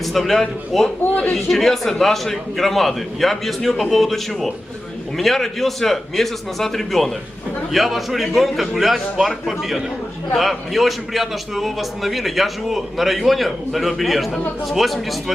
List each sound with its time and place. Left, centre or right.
0.0 s a man's voice: centre
1.0 s a man's voice: left
1.3 s a man's voice: centre